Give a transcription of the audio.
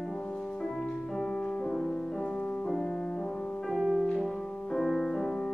(no speech)